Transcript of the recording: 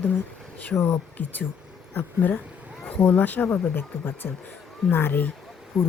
মাধ্যমে সব কিছু আপনারা খোলাসাভাবে দেখতে পাচ্ছেন। নারী পুরুষ।